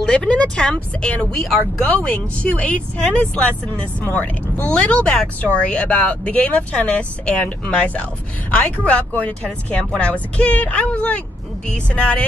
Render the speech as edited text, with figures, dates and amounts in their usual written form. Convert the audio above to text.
Living in the temps, and we are going to a tennis lesson this morning. Little backstory about the game of tennis and myself. I grew up going to tennis camp when I was a kid. I was like decent at it.